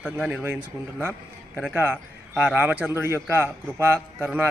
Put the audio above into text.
నిర్వహించుకుంటున్నాం. కనుక ఆ రామచంద్రుడి యొక్క కృపా కరుణా.